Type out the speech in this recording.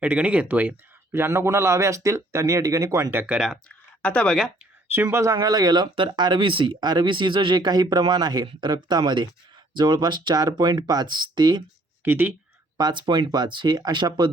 या ठिकाणी घेतोय. ज्यांना कोणाला हवे असतील त्यांनी या ठिकाणी कॉन्टॅक्ट करा. आता बघा, सिम्पल सांगायला गेलं तर RBCचं जे काही प्रमाण आहे रक्तामध्ये जवळपास 4.5 ते किती 5.5 हे अशा.